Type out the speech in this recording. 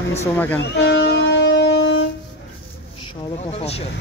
Ming so'm ekan. Sholi baho.